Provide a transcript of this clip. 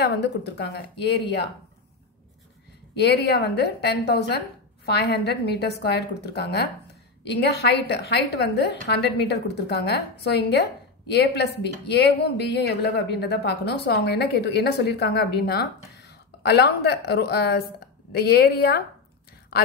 வந்து கொடுத்துருக்காங்க. ஏரியா வந்து 10,500 மீட்டர் ஸ்கொயர் கொடுத்துருக்காங்க. இங்கே ஹைட் வந்து 100 மீட்டர் கொடுத்துருக்காங்க. ஸோ இங்கே ஏ ப்ளஸ் பி, ஏவும் பியும் எவ்வளவு அப்படின்றத பார்க்கணும். ஸோ அவங்க என்ன சொல்லியிருக்காங்க அப்படின்னா, along the area.